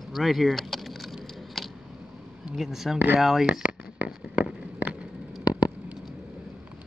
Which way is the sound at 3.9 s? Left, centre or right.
Right.